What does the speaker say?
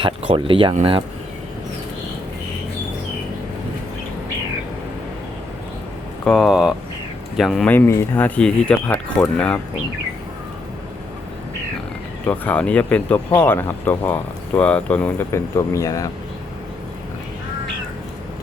ผัดขนหรือยังนะครับ ก็ ยังไม่มีท่าทีที่จะผัดขนนะครับผม ตัวขาวนี่จะเป็นตัวพ่อนะครับ ตัวพ่อตัวนู้นจะเป็นตัวเมียนะครับ